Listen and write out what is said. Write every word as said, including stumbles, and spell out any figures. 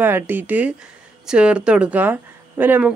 വാട്ടിയിട്ട് ചേർത്ത് കൊടുക്കുക. അപ്പോൾ നമുക്ക്.